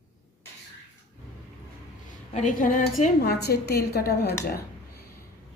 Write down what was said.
আর এখানে আছে মাছের তেল কাটা ভাজা।